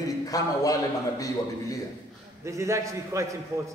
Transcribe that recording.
Kama wale manabii wa Biblia. This is actually quite important.